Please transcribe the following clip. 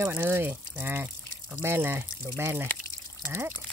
Các bạn ơi, này, có ben này, đổ ben này. Đấy.